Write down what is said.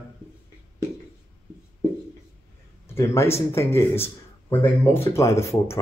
But the amazing thing is, when they multiply the four